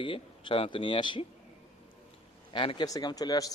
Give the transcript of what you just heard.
সাধারণত নিয়ে আসি। এখানে ক্যাপসিকাম চলে আসছে।